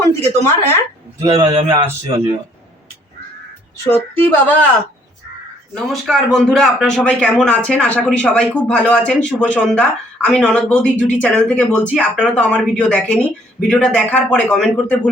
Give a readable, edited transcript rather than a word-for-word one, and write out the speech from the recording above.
থেকে তোমার? হ্যাঁ। ঠিক আছে মাসি, আমি আসছি মাসিমা। সত্যি বাবা। নমস্কার বন্ধুরা, আপনারা সবাই কেমন আছেন? আশা করি সবাই খুব ভালো আছেন। শুভ সন্ধ্যা। আমি ননদ বৌদির জুটি চ্যানেল থেকে বলছি। আপনারা তো আমার ভিডিও দেখেনি, ভিডিওটা দেখার পরে কমেন্ট করতে ভুল।